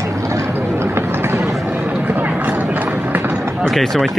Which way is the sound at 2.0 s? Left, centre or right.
Right.